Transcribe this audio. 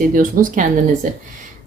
Hissediyorsunuz kendinizi.